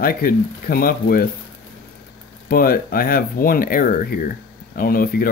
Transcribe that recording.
I could come up with, but I have one error here. I don't know if you could